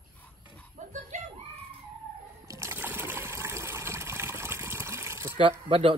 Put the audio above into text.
Terus ka bado.